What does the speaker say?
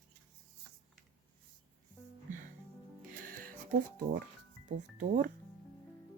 Повтор. Повтор.